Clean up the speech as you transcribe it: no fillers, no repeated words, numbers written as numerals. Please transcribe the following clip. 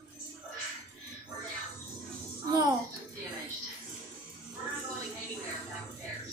No. Damaged. We're not going anywhere without repairs.